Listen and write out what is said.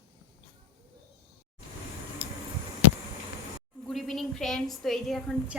Good evening friends, তো এই যে এখন।